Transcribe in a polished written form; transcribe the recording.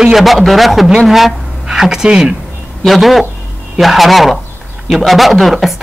بقدر اخد منها حاجتين، يا ضوء يا حرارة. يبقى بقدر.